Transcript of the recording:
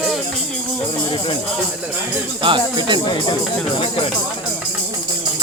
పెట్టండి, ఇటు వెనక్కి రండి.